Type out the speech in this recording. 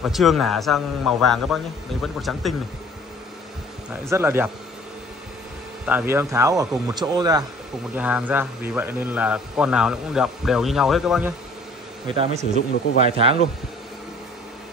Và chưa ngả sang màu vàng các bác nhé. Đây vẫn còn trắng tinh này. Đấy, rất là đẹp. Tại vì em tháo ở cùng một chỗ ra, cùng một nhà hàng ra, vì vậy nên là con nào nó cũng đẹp đều như nhau hết các bác nhé. Người ta mới sử dụng được có vài tháng thôi.